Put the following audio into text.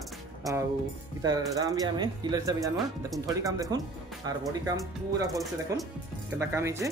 ଆଉ ଇତାର ଦାମ ବି ଆମେ କିଲୋ ହିସାବେ ଜାନମା। ଦେଖୁନ୍, ଧଡ଼ି କାମ ଦେଖୁନ୍, ଆର୍ ବଡି କାମ ପୁରା ଭଲସେ ଦେଖୁନ୍, କେନ୍ତା କାମ ହେଇଛେ।